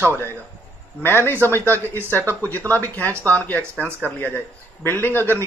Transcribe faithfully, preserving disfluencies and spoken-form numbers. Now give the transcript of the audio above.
हो जाएगा। मैं नहीं समझता कि इस सेटअप को जितना भी खींच तान के एक्सपेंस कर लिया जाए, बिल्डिंग अगर।